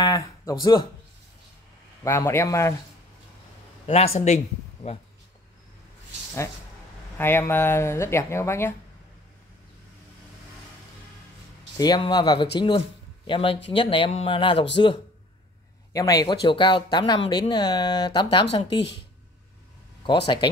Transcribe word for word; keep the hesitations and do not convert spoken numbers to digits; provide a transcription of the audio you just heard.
Dọc dưa và một em la sân đình. Vâng. Đấy. Hai em rất đẹp nhé các bác nhé. Thì em vào việc chính luôn. Em thứ nhất là em la dọc dưa. Em này có chiều cao tám mươi lăm đến tám mươi tám xăng ti mét, có sải cánh.